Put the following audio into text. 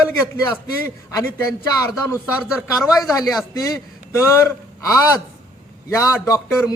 घेतली असती आणि त्यांच्या अर्जानुसार जर कारवाई झाली असती तर आज या डॉक्टर.